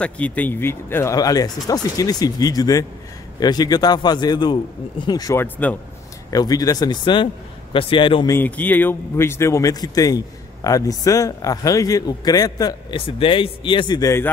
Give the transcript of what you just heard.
Aqui tem vídeo. Aliás, vocês estão assistindo esse vídeo, né? Eu achei que eu tava fazendo um shorts, não. É o vídeo dessa Nissan com esse Iron Man aqui. Aí eu registrei o momento que tem a Nissan, a Ranger, o Creta, S10 e S10.